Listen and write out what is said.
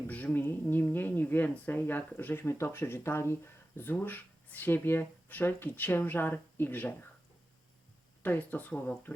Brzmi ni mniej, ni więcej, jak żeśmy to przeczytali, złóż z siebie wszelki ciężar i grzech. To jest to słowo, które